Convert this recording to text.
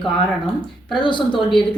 காரணம் பிரதோஷம் தோன்றியதுக்கு.